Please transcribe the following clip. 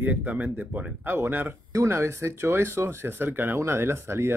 Directamente ponen abonar y una vez hecho eso se acercan a una de las salidas.